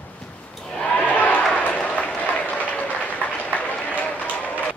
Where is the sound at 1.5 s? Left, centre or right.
Left.